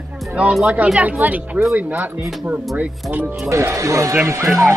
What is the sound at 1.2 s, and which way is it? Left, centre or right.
Speech, right.